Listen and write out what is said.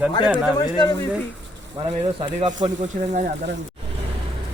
అంతే అన్న, వేరేముంది? మనం ఏదో చలి కప్పుకొని వచ్చినాం కానీ అందరం.